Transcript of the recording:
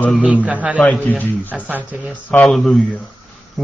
Hallelujah. Thank you, Jesus. Asante Yesu. Hallelujah.